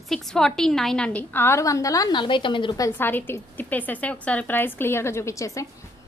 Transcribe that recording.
649 అండి, 649 రూపాయలు. సారీ తిప్పేసేసే ఒకసారి ప్రైస్ క్లియర్గా చూపించేసే.